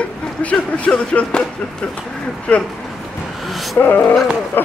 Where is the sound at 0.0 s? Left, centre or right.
Left.